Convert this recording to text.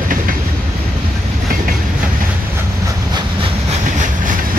(no speech)